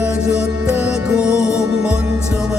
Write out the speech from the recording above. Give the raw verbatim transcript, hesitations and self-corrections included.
가졌다고 먼저.